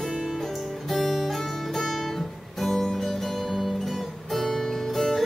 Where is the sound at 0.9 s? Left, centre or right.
Centre.